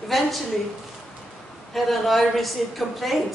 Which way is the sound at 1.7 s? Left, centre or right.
Centre.